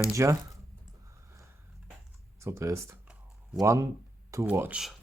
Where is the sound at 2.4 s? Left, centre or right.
Right.